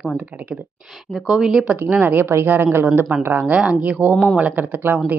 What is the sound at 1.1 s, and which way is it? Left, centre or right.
Speech, centre.